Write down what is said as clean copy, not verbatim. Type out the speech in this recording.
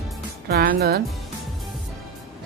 Triangle.